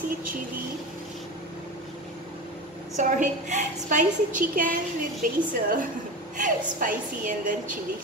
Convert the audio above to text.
Chili. Sorry, spicy chicken with basil. Spicy and then chili.